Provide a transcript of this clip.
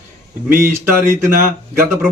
మీ ఇష్టారీతిన గత